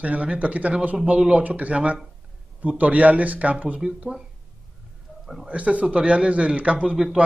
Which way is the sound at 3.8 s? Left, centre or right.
Centre.